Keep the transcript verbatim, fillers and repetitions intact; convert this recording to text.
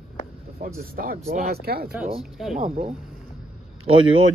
The fuck the stock, bro? It has cats, bro. Cats. Come on, bro. Oh, you go.